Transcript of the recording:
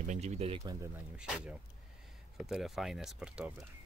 Będzie widać, jak będę na nim siedział. Fotele fajne, sportowe.